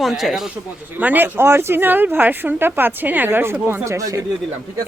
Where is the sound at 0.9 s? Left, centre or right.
Right.